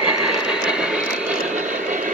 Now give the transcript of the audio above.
(no speech)